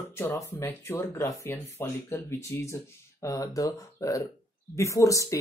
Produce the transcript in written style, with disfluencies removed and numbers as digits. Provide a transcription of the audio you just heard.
Structure of mature Graafian follicle, which is the before stage.